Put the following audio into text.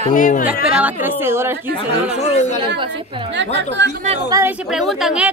Ya esperaba 13 dólares, 15 dólares. Algo así, pero. No, compadre, si preguntan.